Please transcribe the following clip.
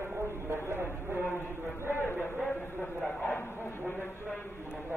Il va bien un petit peu logique également, puisque c'est la grande couche Wilhelmstein qui.